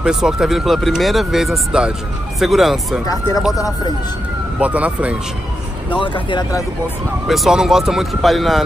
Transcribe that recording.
O pessoal que tá vindo pela primeira vez na cidade. Segurança. Carteira bota na frente. Bota na frente. Não a carteira atrás do bolso, não. O pessoal não gosta muito que pare na